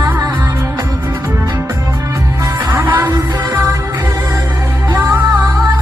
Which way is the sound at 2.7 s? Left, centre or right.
Right.